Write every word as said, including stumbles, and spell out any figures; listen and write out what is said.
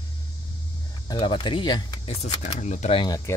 A la batería. Estos carros lo traen aquí.